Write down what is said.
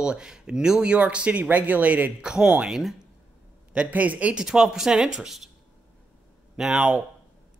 New York City regulated coin that pays 8 to 12% interest. Now,